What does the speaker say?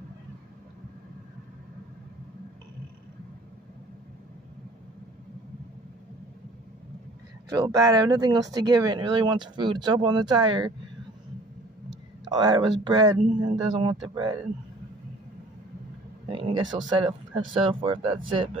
I feel bad. I have nothing else to give it. It really wants food. It's up on the tire. All I had was bread, and it doesn't want the bread. I mean, I guess he'll settle for it if that's it. But.